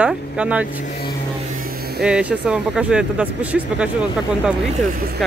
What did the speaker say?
Да, канальчик. Сейчас я вам покажу, я туда спущусь, покажу, вот как он там, видите, спускается.